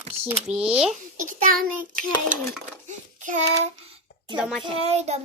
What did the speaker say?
Kivi. İki tane köy Domates. Köy.